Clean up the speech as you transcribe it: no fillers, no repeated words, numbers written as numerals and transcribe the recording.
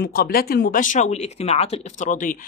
المقابلات المباشرة والاجتماعات الافتراضية.